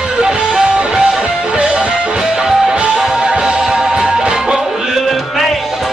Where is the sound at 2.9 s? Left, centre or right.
Centre.